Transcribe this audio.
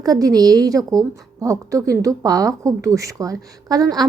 দিনে এই রকম ভক্ত কিন্তু পাওয়া খুব দুষ্কর, কারণ।